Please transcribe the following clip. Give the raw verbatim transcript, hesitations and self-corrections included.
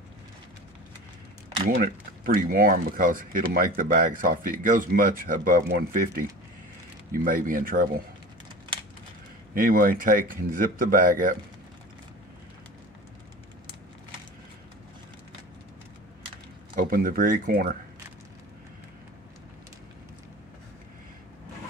You want it pretty warm because it'll make the bag soft. If it goes much above one fifty, you may be in trouble. Anyway, take and zip the bag up. Open the very corner.